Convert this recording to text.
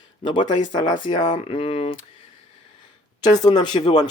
No bo ta instalacja często nam się wyłącza.